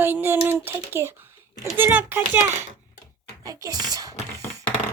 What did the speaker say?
저희들은 탈게요. 얘들아, 가자. 알겠어.